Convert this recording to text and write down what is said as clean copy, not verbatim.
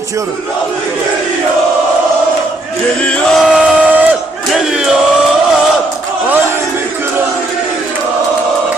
Çekiyorum. Geliyor, geliyor. Alemin kralı geliyor.